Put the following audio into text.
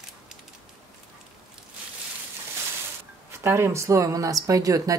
Вторым слоем у нас пойдет